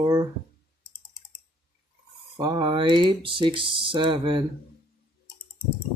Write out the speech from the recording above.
5, 6, 7.